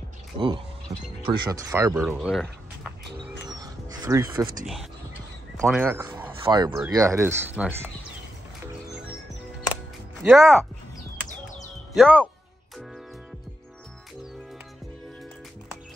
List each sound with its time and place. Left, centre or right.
1.3 s speech: centre
2.0 s speech: centre
3.2 s dog: centre
5.7 s speech: centre
10.2 s speech: centre
11.2 s music: left
11.9 s speech: centre